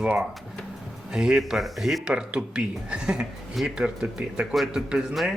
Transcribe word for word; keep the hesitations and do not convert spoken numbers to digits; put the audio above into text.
Два. Гіпер, гіпертупі. Гіпертупі. Такої тупізни.